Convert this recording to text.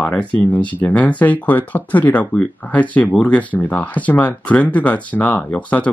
말할 수 있는 시계는 세이코의 터틀이라고 할지 모르겠습니다. 하지만 브랜드 가치나 역사적